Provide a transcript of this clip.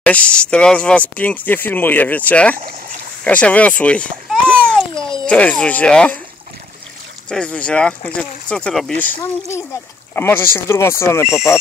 Cześć, teraz was pięknie filmuję, wiecie? Kasia, wiosłuj. Cześć, Zuzia. Cześć, Zuzia. Co ty robisz? Mam gwizdek. A może się w drugą stronę popatrz.